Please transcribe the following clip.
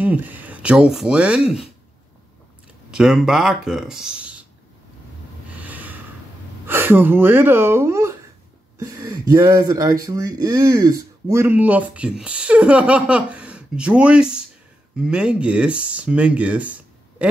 Joe Flynn? Jim Backus. Widow? Yes, it actually is. Widom Lufkins. Joyce Menges.